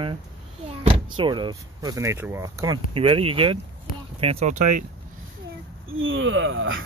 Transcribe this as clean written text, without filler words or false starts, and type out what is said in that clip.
Yeah. Sort of. We're at the nature walk. Come on. You ready? You good? Yeah. Pants all tight? Yeah. Ugh.